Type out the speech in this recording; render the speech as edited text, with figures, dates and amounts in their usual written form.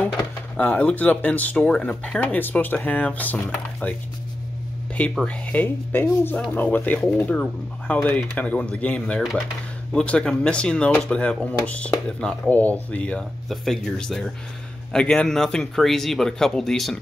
I looked it up in store, and apparently it's supposed to have some like paper hay bales. I don't know what they hold or how they kind of go into the game there, but it looks like I'm missing those, but have almost, if not all, the figures there. Again, nothing crazy, but a couple decent